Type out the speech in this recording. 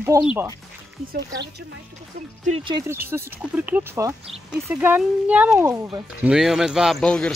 Бомба. И се оказа, че май тук към 3-4 часа всичко приключва. И сега няма лъвове. Но имаме два български.